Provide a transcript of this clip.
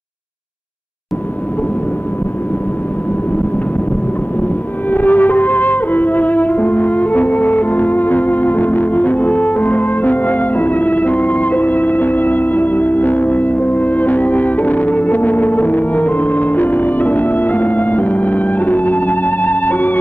(no speech)